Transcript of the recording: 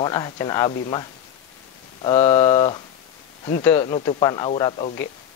Ah cenah abi mah henteu nutupan aurat oge.